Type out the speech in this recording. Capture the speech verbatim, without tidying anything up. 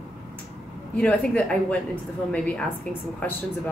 You know, I think that I went into the film maybe asking some questions about.